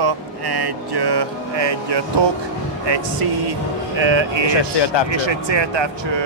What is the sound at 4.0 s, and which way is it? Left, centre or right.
Speech, right.